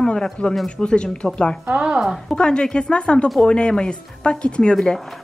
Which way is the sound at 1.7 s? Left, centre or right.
Centre.